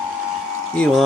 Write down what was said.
І у